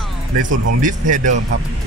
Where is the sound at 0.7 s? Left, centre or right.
Right.